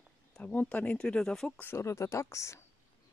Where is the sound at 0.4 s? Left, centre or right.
Centre.